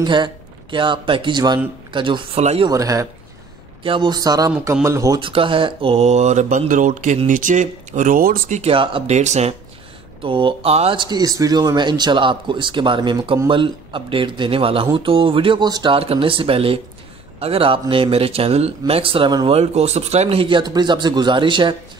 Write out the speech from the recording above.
है, क्या पैकेज 1 का जो फ्लाईओवर है क्या वो सारा मुकम्मल हो चुका है और बंद रोड के नीचे रोड्स की क्या अपडेट्स हैं। तो आज की इस वीडियो में मैं इंशाल्लाह आपको इसके बारे में मुकम्मल अपडेट देने वाला हूं। तो वीडियो को स्टार्ट करने से पहले अगर आपने मेरे channel max Ravan world को सब्सक्राइब नहीं किया तो प्लीज़ आपसे गुजारिश है।